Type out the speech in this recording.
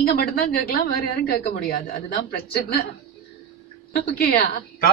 நீங்க மட்டும்தான் கேட்கலாம், வேற யாரும் கேட்க முடியாது. அதுதான் பிரச்சனை. ஓகேயா?